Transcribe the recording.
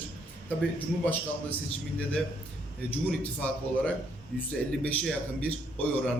Tabii Cumhurbaşkanlığı seçiminde de Cumhur İttifakı olarak %55'e yakın bir oy oranı.